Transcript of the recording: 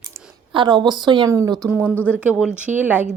আর অবশ্যই আমি নতুন বন্ধুদেরকে বলছি, লাইক।